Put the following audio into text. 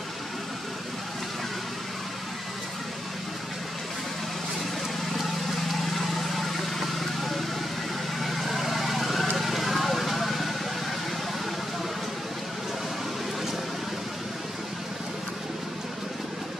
(no speech)